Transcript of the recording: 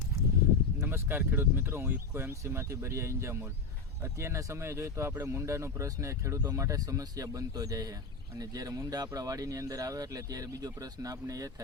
નમસ્કાર ખેડૂત મિત્રો, હું ઇફકો એમસીમાંથી બરિયા ઇંજામોલ. અત્યારના સમયે જોઈએ તો આપણે મુંડાનો પ્રશ્ન એ ખેડૂતો માટે સમસ્યા બનતો જાય છે અને જ્યારે મુંડા આપણા વાડીની અંદર આવે એટલે ત્યારે બીજો પ્રશ્ન આપને એ થાય.